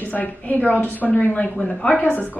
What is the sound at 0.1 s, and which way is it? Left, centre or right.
A woman's voice, left.